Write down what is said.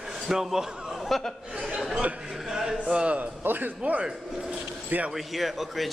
No more. Oh, there's more. Yeah, we're here at Oakridge.